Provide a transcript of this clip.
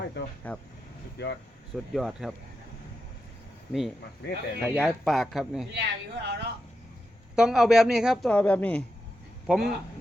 ครับ สุดยอด สุดยอดครับ นี่ มาเนี่ยแต่ ขยายปากครับนี่ ต้องเอาแบบนี้ครับต้องเอาแบบนี้ ผม